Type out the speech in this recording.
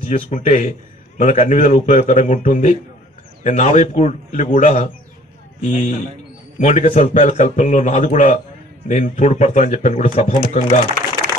చేసుకుంటే మనకు అన్ని విధాలు ఉపయోగకరంగా ఉంటుంది. నేను నా వైపు కూడా ఈ మౌలిక సదుపాయాల కల్పనలో నాది కూడా నేను తోడ్పడతానని చెప్పాను కూడా సభాముఖంగా.